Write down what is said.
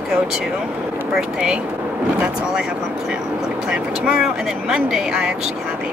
Go to her birthday. That's all I have on plan for tomorrow. And then Monday I actually have a